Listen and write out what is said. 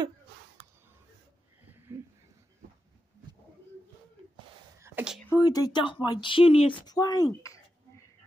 I can't believe they dealt my genius prank.